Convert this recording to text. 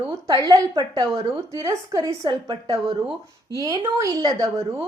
ತಳ್ಳಲ್ಪಟ್ಟವರು, ತಿರಸ್ಕರಿಸಲ್ಪಟ್ಟವರು, ಏನೂ ಇಲ್ಲದವರು.